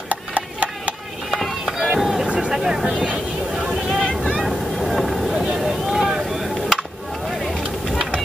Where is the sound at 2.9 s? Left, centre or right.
Right.